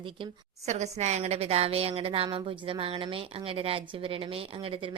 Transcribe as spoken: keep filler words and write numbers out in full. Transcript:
സ്വർഗ്ഗസ്ഥനായ ഞങ്ങളുടെ പിതാവേ, അങ്ങയുടെ നാമം പൂജിതമാകണമേ. അങ്ങയുടെ രാജ്യം വരണമേ. അങ്ങയുടെ തിരുമ.